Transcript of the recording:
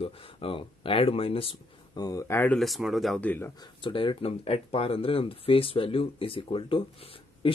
Add minus add less ಮಾಡೋದು ಯಾವುದೂ ಇಲ್ಲ. ಸೊ ಡೈರೆಕ್ಟ್ ನಮ್ದು ಅಟ್ ಪಾರ್ ಅಂದರೆ ನಮ್ದು face value is equal to.